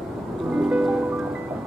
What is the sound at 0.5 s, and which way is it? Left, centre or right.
Music, right.